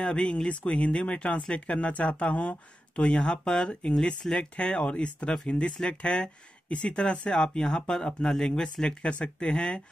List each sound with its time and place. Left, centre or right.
0.0 s speech: left
8.8 s speech: left